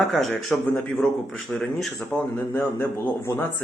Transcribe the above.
Вона каже, якщо б ви на півроку прийшли раніше, запалення не було. Вона це.